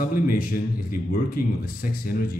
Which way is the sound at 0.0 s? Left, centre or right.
Left.